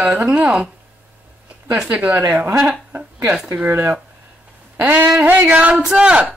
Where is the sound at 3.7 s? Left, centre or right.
Right.